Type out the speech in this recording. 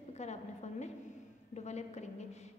प्रकार अपने फर्म में डेवलप करेंगे।